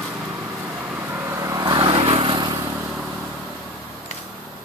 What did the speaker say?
(no speech)